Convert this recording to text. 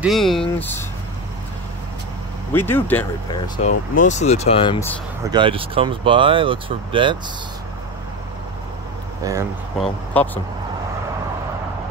Dings. We do dent repair, so most of the times a guy just comes by, looks for dents, and, well, pops them.